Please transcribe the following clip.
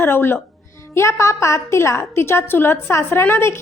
ठरवलं. या पापात तिला तिच्या चुलत सासऱ्यांना देखील.